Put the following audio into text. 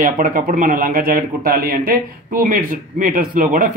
ఎప్పటికప్పుడు మనం లంగా జాకెట్ కుట్టాలి అంటే 2 మీటర్స్లో కూడా.